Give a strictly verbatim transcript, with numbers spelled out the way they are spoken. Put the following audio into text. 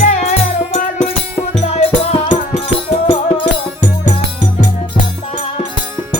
মানুষ কোথায় পাবো? পুরা মনের ব্যথা।